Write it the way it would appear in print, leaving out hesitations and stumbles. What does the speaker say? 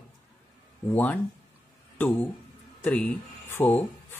1 2 3 4.